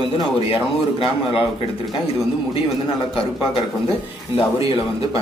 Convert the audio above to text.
வந்து நான் ஒரு 200 கிராம் அளவுக்கு எடுத்திருக்கேன். இது வந்து முடி வந்து நல்லா கருப்பாக்கிறதுக்கு வந்து இந்த அவுரி இலை வந்து.